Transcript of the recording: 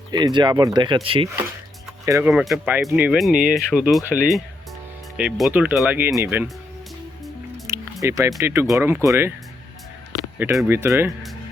এই যে আবার দেখাচ্ছি, এরকম একটা পাইপ নেবেন, নিয়ে শুধু খালি এই বোতলটা লাগিয়ে নেবেন। এই পাইপটা একটু গরম করে এটার ভিতরে।